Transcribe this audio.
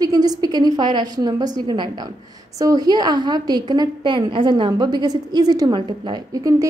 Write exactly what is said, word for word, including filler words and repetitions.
We can just pick any five rational numbers you can write down. So here I have taken a ten as a number because it's easy to multiply. You can take